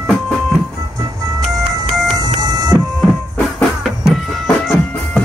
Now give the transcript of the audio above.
(no speech)